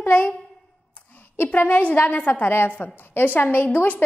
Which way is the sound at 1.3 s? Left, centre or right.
Left.